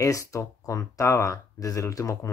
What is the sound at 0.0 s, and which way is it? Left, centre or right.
Speech, left.